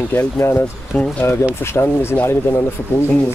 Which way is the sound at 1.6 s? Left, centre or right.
Left.